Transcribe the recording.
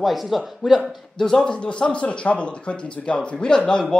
He says, look, there was some sort of trouble that the Corinthians were going through. We don't know